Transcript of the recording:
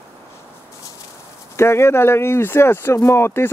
Karine, elle a réussi à surmonter.